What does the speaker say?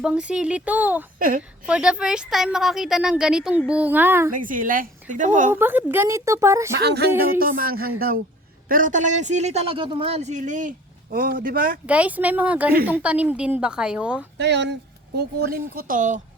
Bang sili to. For the first time makakita ng ganitong bunga. Ng sili. Tignan mo. Oo, bakit ganito? Para siyang Maanghang daw to, berries. maanghang daw. Pero talagang sili talaga to, mahal, sili. Oh, di ba? Guys, may mga ganitong tanim din ba kayo? Ngayon, kukunin ko to.